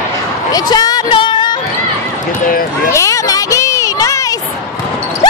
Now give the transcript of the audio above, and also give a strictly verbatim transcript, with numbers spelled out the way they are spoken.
Good job, Nora. Get there. Yeah, yeah Maggie. Nice.